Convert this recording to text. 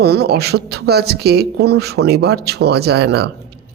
অশ্বত্থ গাছকে কোনো শনিবার ছোঁয়া যায় না।